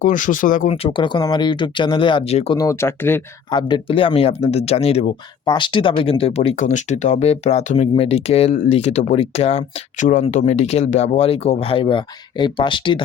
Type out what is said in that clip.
সুস্থ থাকুন, চোখ রাখুন আমার ইউটিউব চ্যানেলে। আর যে কোনো চাকরির আপডেট পেলে আমি আপনাদের জানিয়ে দেবো। পাঁচটি ধাপে কিন্তু এই পরীক্ষা অনুষ্ঠিত হবে: প্রাথমিক মেডিকেল, লিখিত পরীক্ষা, চূড়ান্ত মেডিকেল, ব্যবহারিক ও ভাইবা। এই পাঁচটি।